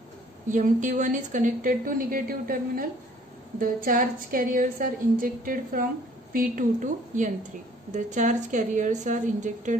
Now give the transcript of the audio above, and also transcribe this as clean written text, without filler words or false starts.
MT1 is connected to negative terminal. The charge carriers are injected from P2 to N3. The charge carriers are injected.